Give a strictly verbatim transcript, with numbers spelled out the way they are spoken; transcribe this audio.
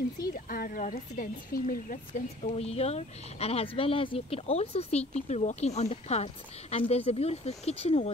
You can see our uh, residents, female residents over here, and as well as you can also see people walking on the paths, and there's a beautiful kitchen over.